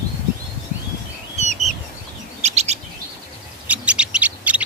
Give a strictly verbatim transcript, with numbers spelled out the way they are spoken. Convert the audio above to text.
(no speech)